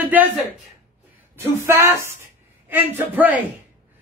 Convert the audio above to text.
The desert to fast and to pray.